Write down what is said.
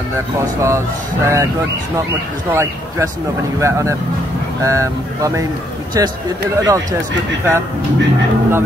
And the coleslaw's good. It's not much. There's no like dressing up any wet on it. But I mean, it all tastes good to be fair. Not